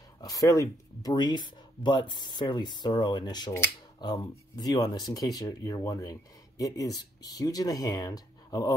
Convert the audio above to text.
A fairly brief but fairly thorough initial view on this, in case you're wondering. It is huge in the hand.